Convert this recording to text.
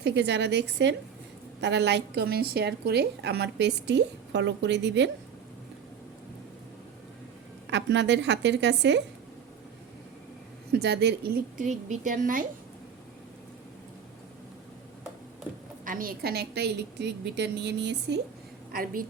থেকে যারা দেখছেন তারা like, comment, share করে আমার পেজটি ফলো করে দিবেন। আপনাদের হাতের কাছে যাদের ইলেকট্রিক বিটার নাই, আমি এখানে একটা ইলেকট্রিক বিটার নিয়ে নিয়েছি। আর বিট